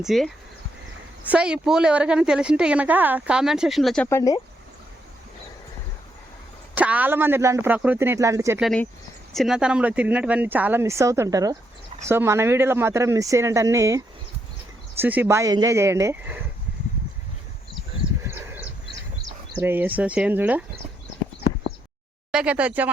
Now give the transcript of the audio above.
So ఈ పూలు ఎవరికైనా తెలిసింటే కనుక కామెంట్ సెక్షన్లో చెప్పండి. చాలామంది ఇట్లాంటి ప్రకృతిని, ఇట్లాంటి చెట్లని చిన్నతనంలో తిరిగినటువన్నీ చాలా మిస్ అవుతుంటారు. సో మన వీడియోలో మాత్రం మిస్ అయినట్టన్నీ చూసి బాగా ఎంజాయ్ చేయండి. రే యెస్ చేను చూడు. అయితే వచ్చాము.